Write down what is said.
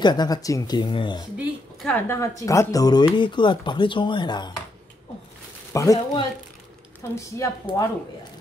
较会当较正经的。是你较会当较正经。共我倒落，你阁来缚咧创啥啦？缚咧。我汤匙仔跋落啊。